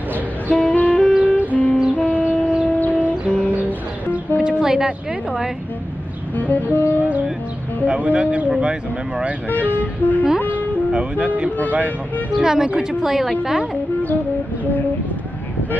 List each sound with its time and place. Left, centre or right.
0.5 s music: left
1.1 s music: right
1.5 s music: left
4.4 s a woman's voice: centre
6.3 s speech: left
6.8 s music: right
7.8 s speech: right
9.7 s speech: left
10.9 s speech: right
12.4 s a woman's voice: centre